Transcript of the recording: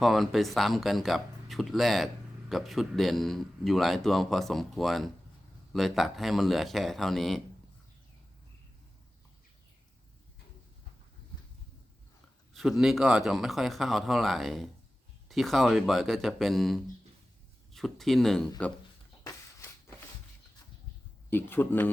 ราะมันไปซ้ำกันกับชุดแรกกับชุดเด่นอยู่หลายตัวพอสมควร เลยตัดให้มันเหลือแค่เท่านี้ ชุดนี้ก็จะไม่ค่อยเข้าเท่าไหร่ ที่เข้าบ่อยๆก็จะเป็นชุดที่หนึ่งกับ อีกชุดหนึ่ง